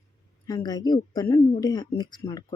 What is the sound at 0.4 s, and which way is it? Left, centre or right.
Speech, centre.